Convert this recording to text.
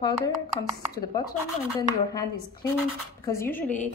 Powder comes to the bottom and then your hand is clean, because usually